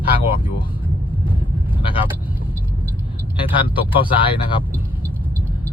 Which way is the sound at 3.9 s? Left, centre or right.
Centre.